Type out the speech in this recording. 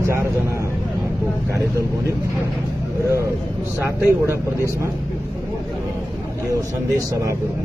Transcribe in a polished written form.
4 जनाको कार्यदल बन्यो र सातैवटा प्रदेशमा यो सन्देश सभाको रूपमा।